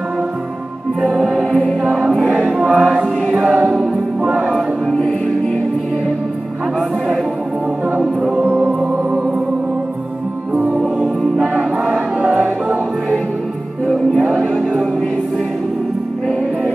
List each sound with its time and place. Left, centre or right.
1.1 s music: centre
1.5 s choir: centre
1.9 s music: centre
2.3 s music: centre
3.3 s choir: centre
3.9 s music: centre
4.9 s music: centre
8.0 s music: centre
10.5 s music: right
10.8 s music: centre
13.8 s music: centre